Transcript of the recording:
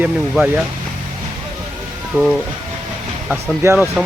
એમની ઊભા રહ્યા. તો આ સંધ્યાનો સમય.